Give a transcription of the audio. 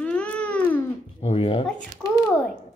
Oh yeah? That's good.